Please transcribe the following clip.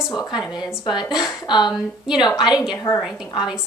Well, it kind of is, but you know, I didn't get hurt or anything, obviously.